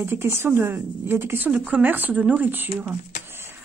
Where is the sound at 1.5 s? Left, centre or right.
Right.